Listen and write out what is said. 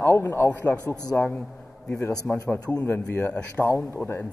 Augenaufschlag sozusagen, wie wir das manchmal tun, wenn wir erstaunt oder